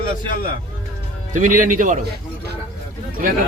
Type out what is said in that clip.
তুমি নিলে নিতে পারো। তুমি একটা।